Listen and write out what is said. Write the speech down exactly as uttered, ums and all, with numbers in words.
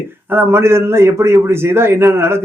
அந்த மனிதன்ல எப்படி எப்படி செய்தால் என்னென்ன நடக்கு.